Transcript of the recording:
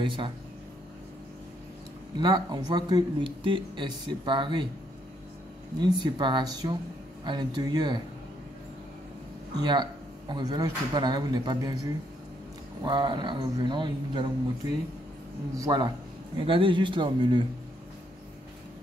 Ça. Là, on voit que le T est séparé. Il y a une séparation à l'intérieur. Il y a, revenons, je ne sais pas, la règle n'est pas bien vue. Voilà, revenons, nous allons vous montrer. Voilà. Regardez juste là au milieu.